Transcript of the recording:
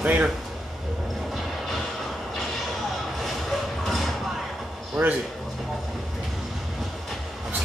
Vader. Where is he? I'm